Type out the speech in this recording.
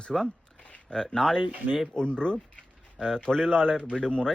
சிவம். நாளை மே 1 தொழிலாளர் விடுமுறை.